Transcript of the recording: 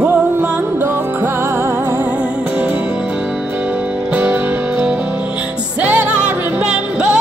Woman, don't cry. Said I remember.